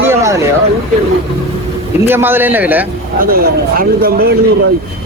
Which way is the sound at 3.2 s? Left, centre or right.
Right.